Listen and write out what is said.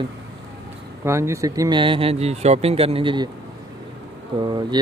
Guangzhou city में आए हैं जी शॉपिंग करने के लिए। तो ये।